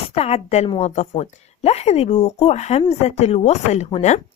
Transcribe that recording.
استعد الموظفون. لاحظي بوقوع همزة الوصل هنا.